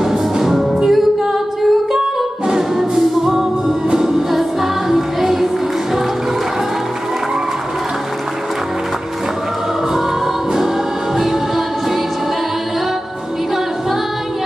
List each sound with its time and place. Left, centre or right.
0.0 s music: centre
2.0 s music: right
2.8 s music: centre